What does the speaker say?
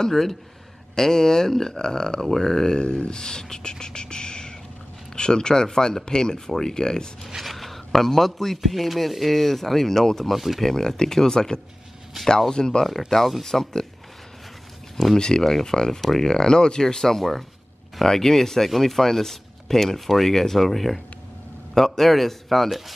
And where is... So I'm trying to find the payment for you guys. My monthly payment is, I don't even know what the monthly payment is. I think it was like $1,000 or 1,000 something. Let me see if I can find it for you guys. I know it's here somewhere. All right, give me a sec. Let me find this payment for you guys over here. Oh, there it is. Found it.